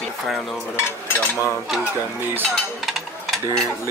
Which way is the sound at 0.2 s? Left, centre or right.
Centre.